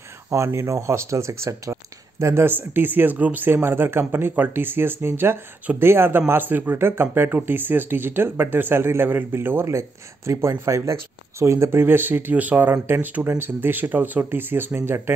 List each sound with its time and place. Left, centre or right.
0.3 s speech: right